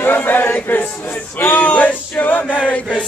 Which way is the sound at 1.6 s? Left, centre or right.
Left.